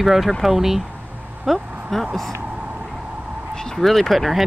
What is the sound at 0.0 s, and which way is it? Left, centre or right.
Speech, centre.